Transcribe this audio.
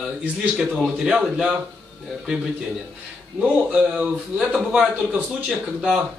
излишки этого материала для приобретения. Ну, это бывает только в случаях, когда